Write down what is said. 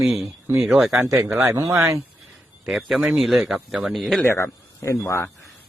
มีรอยการแต่งทลายมั้งไหม แต่จะไม่มีเลยครับแต่วันนี้เห็นเลยครับเห็นว่า